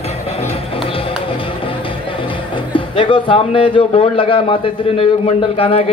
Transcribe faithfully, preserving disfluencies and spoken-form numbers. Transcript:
देखो सामने जो बोर्ड लगा है मातेश्वरी नवयुवक मंडल कान्हा।